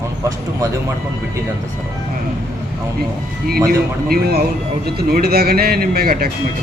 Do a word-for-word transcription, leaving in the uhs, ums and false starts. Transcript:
ಅವ್ನು ಫಸ್ಟು ಮದುವೆ ಮಾಡ್ಕೊಂಡು ಬಿಟ್ಟಿದ್ದಂತೆ ಸರ್. ಅವನು ಅವನು ಮದುವೆ ಈಗ ನೀವು ಮಾಡ್ಕೊಂಡು ನೀವು ಅವ್ರ ಅವ್ರ ಜೊತೆ ನೋಡಿದಾಗನೇ ನಿಮ್ಮ ಮ್ಯಾಗ ಅಟ್ಯಾಕ್ ಮಾಡಿದ್ರು.